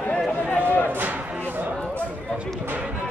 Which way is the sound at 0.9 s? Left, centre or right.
Right.